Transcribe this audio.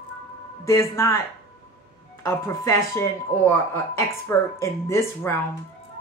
There's not a profession or an expert in this realm.